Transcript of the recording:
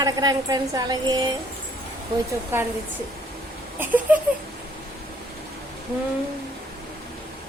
நடக்கிறாங்க ஃப்ரெண்ட்ஸ். அழகு போச்சு உட்காந்துச்சு.